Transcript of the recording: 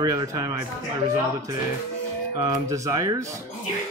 Every other time I resolved it today. Desires.